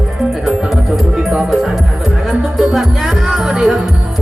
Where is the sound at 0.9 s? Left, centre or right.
Centre.